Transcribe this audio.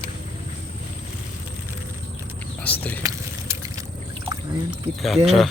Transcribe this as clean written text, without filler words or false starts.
আস্তে। কাঁকড়া।